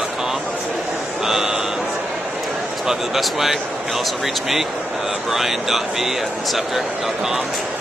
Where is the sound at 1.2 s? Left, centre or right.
Centre.